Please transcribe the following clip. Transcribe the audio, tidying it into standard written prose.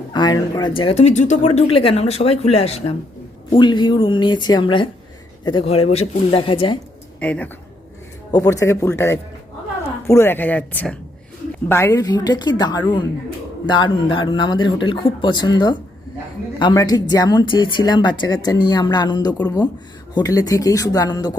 Iron করার জায়গা। তুমি জুতো পরে ঢুকলে কেন? আমরা সবাই খুলে আসলাম। পুল ভিউ রুম নিয়েছি আমরা, যাতে ঘরে বসে পুল দেখা যায়। এই দেখো, ওপর থেকে পুলটা দেখ, পুরো দেখা যাচ্ছে। বাইরের ভিউটা কি দারুণ, দারুণ, দারুণ। আমাদের হোটেল খুব পছন্দ। আমরা ঠিক যেমন চেয়েছিলাম বাচ্চা কাচ্চা নিয়ে আমরা আনন্দ করব, হোটেলে থেকেই শুধু আনন্দ।